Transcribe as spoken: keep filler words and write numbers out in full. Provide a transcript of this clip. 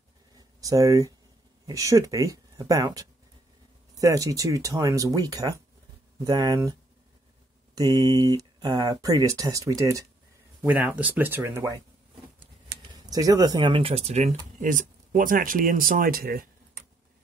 So it should be about thirty-two times weaker than the uh, previous test we did without the splitter in the way. So the other thing I'm interested in is what's actually inside here.